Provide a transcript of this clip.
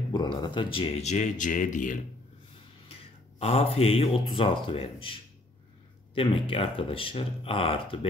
Buralara da C, C, C diyelim. AF'yi 36 vermiş. Demek ki arkadaşlar A artı B.